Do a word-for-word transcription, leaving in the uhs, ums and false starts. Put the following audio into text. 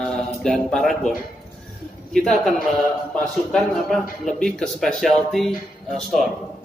Dan Paragon, kita akan memasukkan apa lebih ke specialty uh, store.